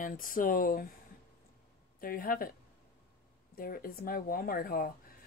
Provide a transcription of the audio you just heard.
And so there you have it. There is my Walmart haul.